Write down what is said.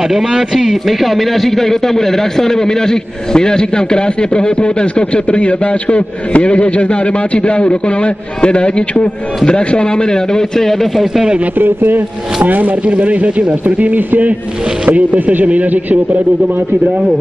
A domácí Michal Minařík, tak kdo tam bude, Draxl nebo Minařík? Minařík tam krásně prohoupnul ten skok před první zatáčkou, je vidět, že zná domácí dráhu dokonale, jde na jedničku, Draxl máme na dvojce, Jarda Feisthaler na trojce a Martin Beneš zatím na čtvrtém místě. Podívejte se, že Minařík si opravdu s domácí dráhou.